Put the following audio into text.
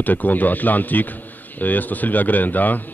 Taekwondo Atlantic. Jest to Sylwia Grenda.